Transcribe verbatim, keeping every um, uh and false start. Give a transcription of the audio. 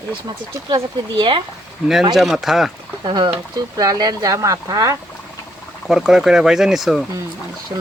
ইলিশ মাছের চুপড়া চাপড়ি দিয়ে ন্যাঞ্জা মাথা, চুপড়া লেঞ্জা মাথা করকরা করে বাইজা নিছো। হুম।